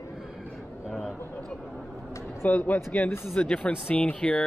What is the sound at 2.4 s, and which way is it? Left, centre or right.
Speech, left.